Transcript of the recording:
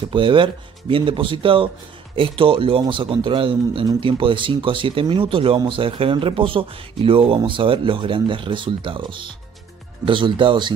Se puede ver bien depositado. Esto lo vamos a controlar en un tiempo de 5 a 7 minutos, lo vamos a dejar en reposo y luego vamos a ver los grandes resultados. Resultados.